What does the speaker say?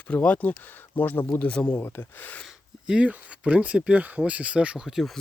Приватні можна буде замовити. І, в принципі, ось і все, що хотів.